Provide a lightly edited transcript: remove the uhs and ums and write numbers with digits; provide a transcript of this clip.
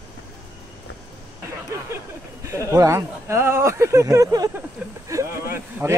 Pulang. Halo. Oke.